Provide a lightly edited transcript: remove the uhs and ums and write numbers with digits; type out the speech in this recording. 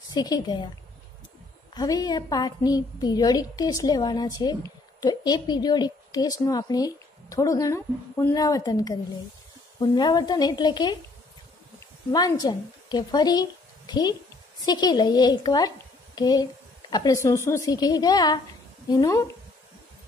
શીખી ગયા. હવે આ પાઠની પિરિયોડિક ટેસ્ટ લેવાના છે, તો એ પિરિયોડિક ટેસ્ટનું આપણે થોડું ઘણું પુનરાવર્તન કરી લઈએ. પુનરાવર્તન એટલે કે વાંચન, કે ફરીથી શીખી લઈએ એકવાર કે આપણે શું શું શીખી ગયા એનું.